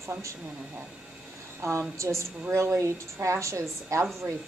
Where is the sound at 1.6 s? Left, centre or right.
Right.